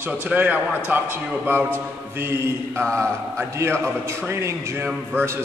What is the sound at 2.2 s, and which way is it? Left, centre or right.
Speech, right.